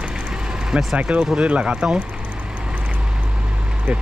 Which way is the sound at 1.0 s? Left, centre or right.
Right.